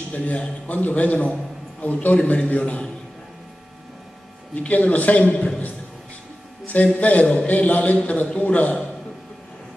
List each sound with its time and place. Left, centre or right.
0.1 s a man's voice: left
4.6 s a man's voice: left
7.0 s a man's voice: left